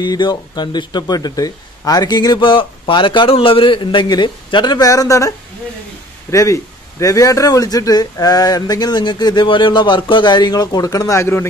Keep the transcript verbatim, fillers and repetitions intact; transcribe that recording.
Video കണ്ട് ഇഷ്ടപ്പെട്ടിട്ട് ആർക്കെങ്കിലും ഇപ്പൊ പാലക്കാട് ഉള്ളവർ ഉണ്ടെങ്കിൽ, ചേട്ടന്റെ പേരെന്താണ്? രവി. രവി ഏട്ടനെ വിളിച്ചിട്ട് എന്തെങ്കിലും നിങ്ങൾക്ക് ഇതേപോലെയുള്ള വർക്കോ കാര്യങ്ങളോ കൊടുക്കണം എന്ന് ആഗ്രഹം.